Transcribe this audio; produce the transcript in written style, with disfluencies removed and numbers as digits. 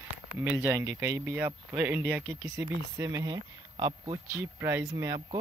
मिल जाएंगे। कहीं भी आप इंडिया के किसी भी हिस्से में हैं, आपको चीप प्राइस में आपको।